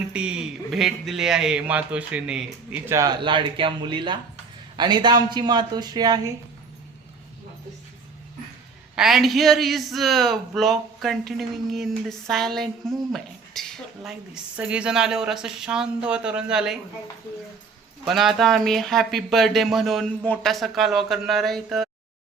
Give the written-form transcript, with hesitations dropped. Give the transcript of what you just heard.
ती भेट दिली आहे मातोश्रीने तिच्या लाडक्या मुलीला आणि इथं आमची मातोश्री आहे. And here is vlog continuing in the silent moment like this. सगळेजण आल्यावर असं शांत वातावरण झालंय, पण आता आम्ही हॅपी बर्थडे म्हणून मोठासा कालवा करणार आहे तर.